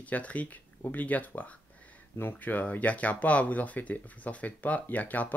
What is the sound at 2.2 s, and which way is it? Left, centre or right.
Speech, left.